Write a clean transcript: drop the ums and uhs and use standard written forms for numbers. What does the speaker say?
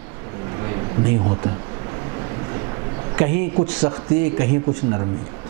नहीं होता। कहीं कुछ सख्ती, कहीं कुछ नरमी।